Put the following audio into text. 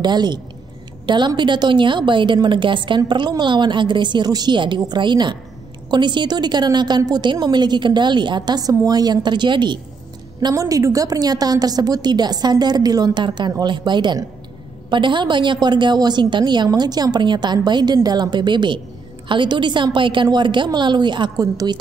Kendali. Dalam pidatonya, Biden menegaskan perlu melawan agresi Rusia di Ukraina. Kondisi itu dikarenakan Putin memiliki kendali atas semua yang terjadi. Namun diduga pernyataan tersebut tidak sadar dilontarkan oleh Biden. Padahal banyak warga Washington yang mengecam pernyataan Biden dalam PBB. Hal itu disampaikan warga melalui akun Twitter.